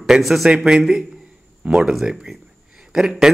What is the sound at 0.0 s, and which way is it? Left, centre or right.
Speech, centre.